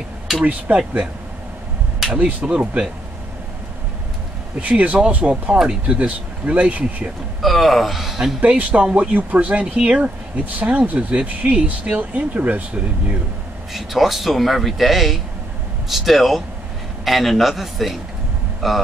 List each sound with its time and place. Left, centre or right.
0.5 s speech: right
2.0 s speech: right
4.6 s speech: right
7.4 s speech: centre
8.4 s speech: right
13.7 s speech: centre